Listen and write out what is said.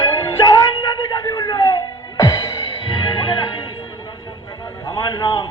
জাহান্নামে যাবি উল্লো। মনে রাখিস, আমার নাম।